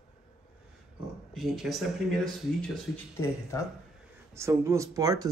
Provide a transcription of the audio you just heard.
Ó, gente, essa é a primeira suíte, a suíte térrea, tá? São duas portas.